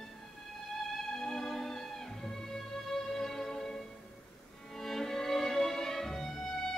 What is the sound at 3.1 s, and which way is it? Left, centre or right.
Music, centre.